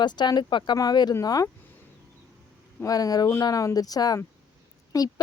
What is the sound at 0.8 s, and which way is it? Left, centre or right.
Speech, left.